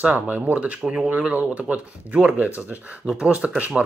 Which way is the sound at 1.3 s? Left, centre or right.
Right.